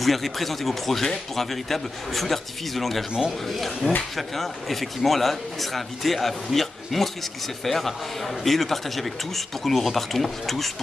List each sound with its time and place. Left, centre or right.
0.0 s speech: centre